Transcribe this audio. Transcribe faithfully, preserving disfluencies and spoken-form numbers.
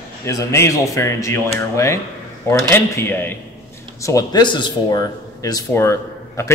Is a nasal pharyngeal airway, or an N P A. So what this is for is for a patient.